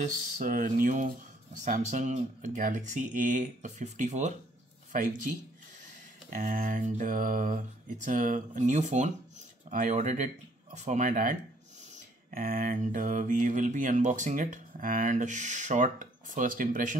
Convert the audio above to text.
This new Samsung Galaxy A54 5G, and it's a new phone. I ordered it for my dad, and we will be unboxing it and a short first impression.